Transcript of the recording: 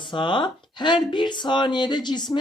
Her bir saniyede cismin